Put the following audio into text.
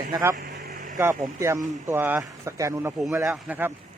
นะครับ ก็ผมเตรียมตัวสแกนอุณหภูมิไว้แล้วนะครับ